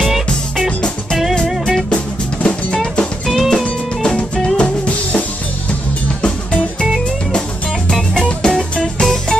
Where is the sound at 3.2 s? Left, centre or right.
Centre.